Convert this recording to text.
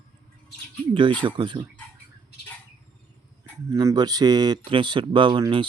જોઈ શકો છો. નંબર છે 6352.